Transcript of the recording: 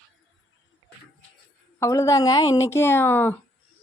அவ்வளோதாங்க இன்றைக்கும்.